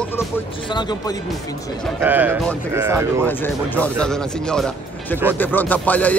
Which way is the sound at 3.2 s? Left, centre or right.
Centre.